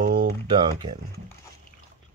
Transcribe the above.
Old Duncan.